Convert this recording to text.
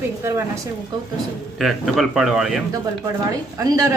કરવાના છે, હું કહું તો છું. ઠેક, ડબલ પડવાળી એમ? ડબલ પડવાળી અંદર.